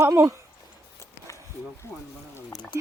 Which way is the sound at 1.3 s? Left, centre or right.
Left.